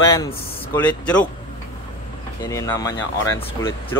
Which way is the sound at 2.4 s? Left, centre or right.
Centre.